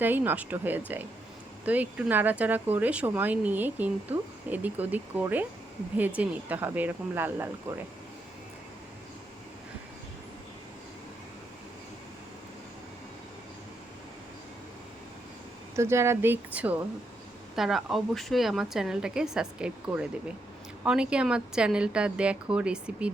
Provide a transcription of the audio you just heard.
নষ্ট হয়ে যায়। তো একটু নাড়াচাড়া করে সময় নিয়ে কিন্তু এদিক ওদিক করে ভেজে নিতে হবে এরকম লাল লাল করে। তো যারা দেখছো তারা অবশ্যই আমার চ্যানেলটাকে সাবস্ক্রাইব করে দেবে। অনেকে আমার চ্যানেলটা দেখো, রেসিপি।